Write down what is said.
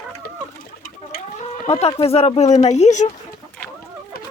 Отак ви заробили на їжу.